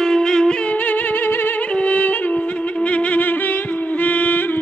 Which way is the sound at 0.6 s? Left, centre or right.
Left.